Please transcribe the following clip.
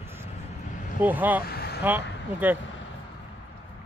Oh, hot, hot, okay.